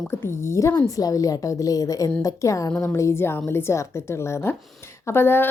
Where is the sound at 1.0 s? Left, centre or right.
Left.